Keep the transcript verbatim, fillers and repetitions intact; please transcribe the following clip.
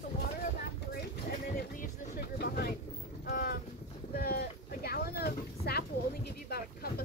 The water evaporates and then it leaves the sugar behind. Um, the a gallon of sap will only give you about a cup of